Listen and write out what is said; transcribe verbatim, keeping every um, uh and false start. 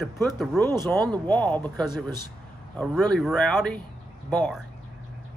To put the rules on the wall because it was a really rowdy bar.